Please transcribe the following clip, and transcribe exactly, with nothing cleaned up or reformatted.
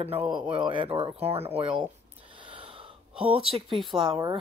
Canola oil and or corn oil, whole chickpea flour.